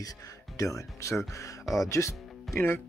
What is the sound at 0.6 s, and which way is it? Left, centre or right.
Speech, left.